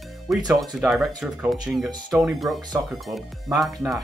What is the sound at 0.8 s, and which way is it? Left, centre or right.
Speech, centre.